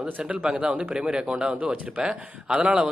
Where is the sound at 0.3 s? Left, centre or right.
Right.